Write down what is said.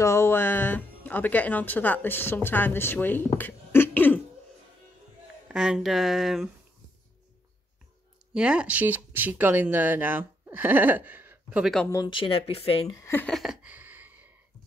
So I'll be getting onto that sometime this week. And yeah, she's gone in there now. Probably gone munching everything.